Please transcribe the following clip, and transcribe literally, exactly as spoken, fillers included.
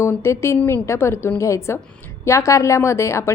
दोन ते तीन मिनटं परतून घ्यायचं. या कारल्यामध्ये आपण.